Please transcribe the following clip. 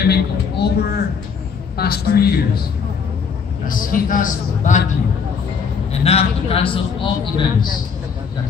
Of over past 2 years has hit us badly enough to cancel all events that